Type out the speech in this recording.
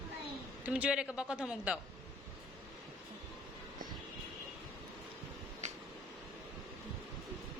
তুমি জুয়েরিয়াকে বকা ধমক দাও।